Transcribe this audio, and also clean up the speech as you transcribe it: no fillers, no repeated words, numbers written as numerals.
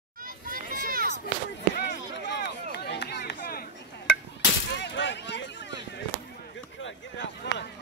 Good cut. Get it out front.